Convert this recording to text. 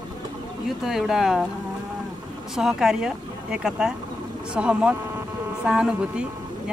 यो त एउटा सहकार्य, एकता, सहमत, सहानुभूति।